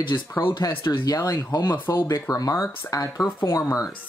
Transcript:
Protesters yelling homophobic remarks at performers.